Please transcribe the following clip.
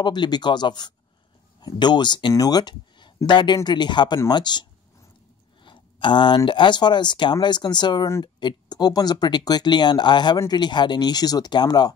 Probably because of doors in Nougat. That didn't really happen much. And as far as camera is concerned, it opens up pretty quickly, and I haven't really had any issues with camera.